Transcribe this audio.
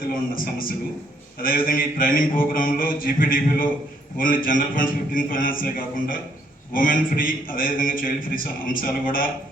ఉన్న సమస్యలు. అదేవిధంగా ఈ ట్రైనింగ్ ప్రోగ్రాంలో జీపీడీపీలో only general funds 15 ఫైనాన్సే కాకుండా ఉమెన్ ఫ్రీ, అదేవిధంగా చైల్డ్ ఫ్రీ అంశాలు కూడా.